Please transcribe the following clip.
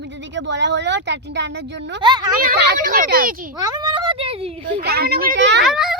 দিকে বলা হলো চাটনিটা আনার জন্য। আমি মনে করে দিয়েছি। আমি মনে করে দিয়েছি। চাটনিটা।